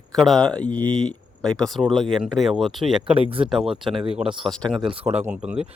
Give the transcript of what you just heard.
ఇక్కడ ఈ bypass రోడ్లోకి entry అవ్వచ్చు, ఎక్కడ ఎగ్జిట్ అవ్వచ్చు అనేది కూడా స్పష్టంగా తెలుసుకోవడానికి ఉంటుంది.